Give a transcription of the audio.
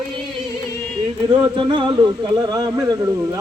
ఈ విరోచనాలు, కలరా, మెదడు.